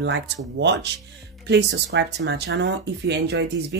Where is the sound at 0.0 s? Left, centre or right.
Right.